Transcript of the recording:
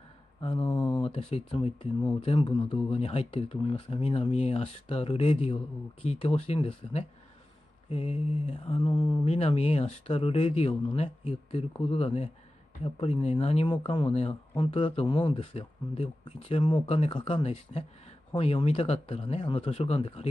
私いつも言ってる、もう全部の動画に入ってると思いますが、南へアシュタールレディオを聞いてほしいんですよね。南へアシュタルレディオのね、言ってることがね、やっぱりね、何もかもね、本当だと思うんですよ。で、1円もお金かかんないしね、本読みたかったらね、図書館で借り